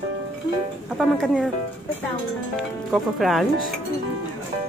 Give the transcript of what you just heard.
Apa makannya? Tahu. Koko Krunch.